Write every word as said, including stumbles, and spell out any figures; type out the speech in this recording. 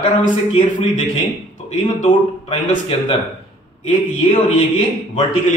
अगर हम इसे केयरफुली देखें तो इन दो ट्रायंगल्स के अंदर एक ये और ये ये वर्टिकली।